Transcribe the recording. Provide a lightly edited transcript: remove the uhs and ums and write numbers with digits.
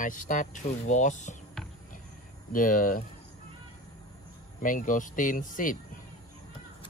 I start to wash the mangosteen seed.